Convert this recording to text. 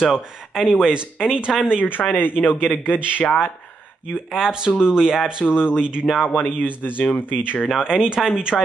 So anyways, anytime that you're trying to, you know, get a good shot, you absolutely, absolutely do not want to use the zoom feature. Now, anytime you try